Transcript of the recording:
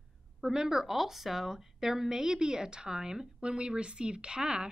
Remember also, there may be a time when we receive cash.